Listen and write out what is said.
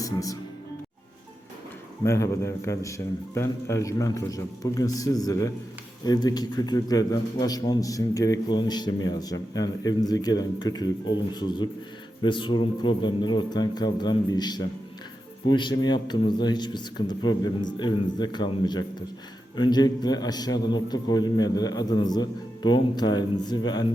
Merhaba değerli kardeşlerim, ben Ercüment Hoca. Bugün sizlere evdeki kötülüklerden ulaşmanız için gerekli olan işlemi yazacağım. Yani evinize gelen kötülük, olumsuzluk ve sorun problemleri ortadan kaldıran bir işlem. Bu işlemi yaptığımızda hiçbir sıkıntı probleminiz evinizde kalmayacaktır. Öncelikle aşağıda nokta koyduğum yerlere adınızı, doğum tarihinizi ve anne